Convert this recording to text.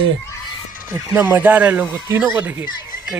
इतना मजा आ रहा है लोगों को, तीनों को देखिए।